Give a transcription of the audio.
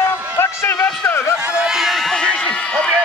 Axel Webster. Webster op de eerste positie. Op de